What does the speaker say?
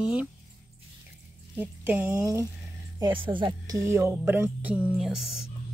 E tem essas aqui, ó, branquinhas.